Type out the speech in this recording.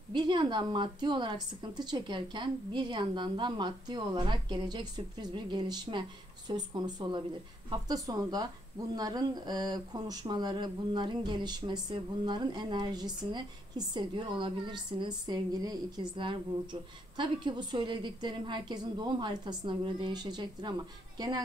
Bir yandan maddi olarak sıkıntı çekerken bir yandan da maddi olarak gelecek sürpriz bir gelişme söz konusu olabilir. Hafta sonu da bunların konuşmaları, bunların gelişmesi, bunların enerjisini hissediyor olabilirsiniz sevgili İkizler Burcu. Tabii ki bu söylediklerim herkesin doğum haritasına göre değişecektir ama genel